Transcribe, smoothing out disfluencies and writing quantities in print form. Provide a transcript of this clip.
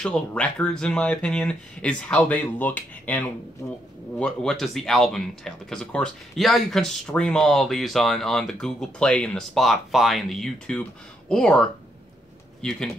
Records, in my opinion, is how they look and what does the album entail. Because, of course, yeah, you can stream all these on the Google Play and the Spotify and the YouTube, or you can